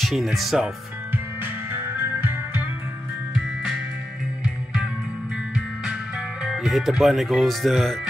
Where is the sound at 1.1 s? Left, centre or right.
Right.